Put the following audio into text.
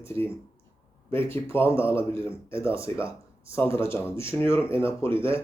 Getireyim. Belki puan da alabilirim edasıyla saldıracağını düşünüyorum. Napoli de.